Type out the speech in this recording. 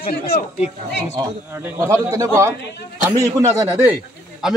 কথাটো তেনেকুৱা, আমি একো নাজানে দেই। আমি।